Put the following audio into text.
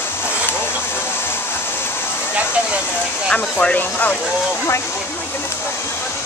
I'm recording. Oh my goodness.